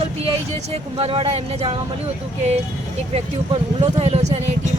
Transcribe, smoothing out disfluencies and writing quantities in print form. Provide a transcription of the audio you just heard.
PI જે છે કુંભારવાડા, એમને જાણવા મળ્યું હતું કે એક વ્યક્તિ ઉપર હુમલો થયેલો છે અને એ ટીમ.